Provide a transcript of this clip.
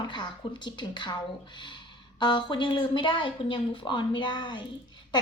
ค่ะ คุณคิดถึงเขา คุณยังลืมไม่ได้ คุณยัง move on ไม่ได้ แต่